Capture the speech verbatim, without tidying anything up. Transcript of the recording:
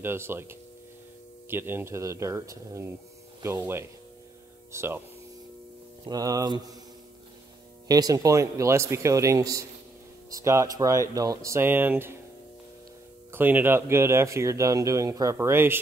Does like get into the dirt and go away. So, um, case in point, Gillespie Coatings, Scotch-Brite, don't sand. Clean it up good after you're done doing preparation.